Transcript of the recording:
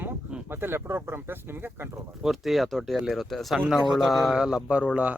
ಮತ್ತೆ ಲೆಪಿಡೋಪ್ಟರಮ್ ಪೆಸ್ಟ್ ನಿಮಗೆ ಕಂಟ್ರೋಲ್ ಆಗುತ್ತೆ. ಪೂರ್ತಿ ಹತೋಟಿಯಲ್ಲಿರುತ್ತೆ. ಸಣ್ಣ ಹುಳ, ಲಬ್ಬರ್ ಹುಳ.